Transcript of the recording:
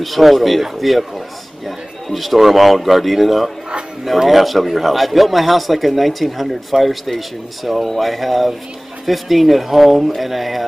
Total vehicles. Vehicles, yeah. And you store them all in Gardena now? No. Or do you have some in your house? I built my house like a 1900 fire station, so I have 15 at home, and I